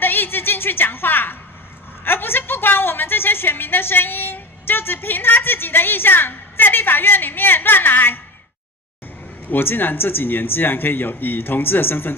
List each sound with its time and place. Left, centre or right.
0.0 s a sound: left
2.0 s a woman's voice: left
9.5 s speech: left